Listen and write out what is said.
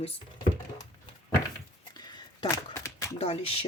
Так, далі ще.